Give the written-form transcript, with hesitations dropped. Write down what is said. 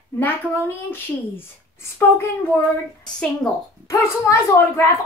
Macaroni and cheese. Spoken word single. Personalized autograph.